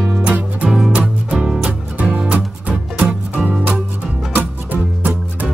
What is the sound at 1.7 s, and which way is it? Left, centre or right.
Music, right.